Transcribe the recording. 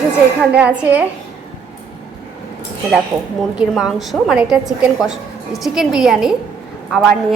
এখানে আছে দেখো মুরগির মাংস, মানে এটা চিকেন বিরিয়ানি। আবার নিয়ে।